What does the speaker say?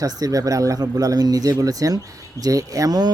শাস্তির ব্যাপারে আল্লাহ রাব্বুল আলামিন নিজেই বলেছেন যে এমন।